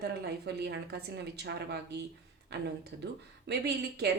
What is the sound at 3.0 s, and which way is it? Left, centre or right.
Speech, right.